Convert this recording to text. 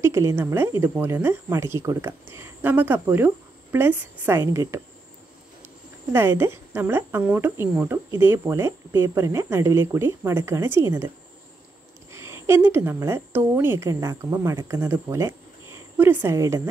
Vertically നമ്മൾ ഇതുപോലെ ഒന്ന് മടക്കി കൊടുക്കാം. നമുക്കപ്പോൾ ഒരു പ്ലസ് സൈൻ കിട്ടും. അതായത് നമ്മൾ അങ്ങോട്ടും ഇങ്ങോട്ടും ഇതേപോലെ പേപ്പറിനെ നടുവിലെ കൂടി മടക്കുകയാണ് ചെയ്യുന്നത്. എന്നിട്ട് നമ്മൾ തോണിയൊക്കെ ഉണ്ടാക്കുമ്പോൾ മടക്കുന്നത് പോലെ ഒരു സൈഡിൽ നിന്ന്